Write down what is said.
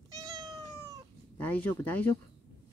大丈夫、大丈夫。